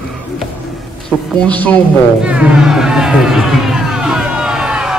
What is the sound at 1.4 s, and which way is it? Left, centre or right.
Speech, centre.